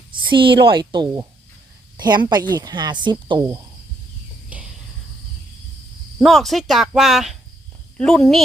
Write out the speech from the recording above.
400 ตัว แถมไปอีก50 ตัว นอกเสียจากว่า รุ่นนี้